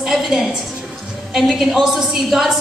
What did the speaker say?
Evident. And we can also see God's